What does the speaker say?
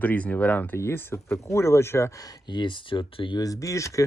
Різні варіанти є, от прикурювача, є от USB-шки.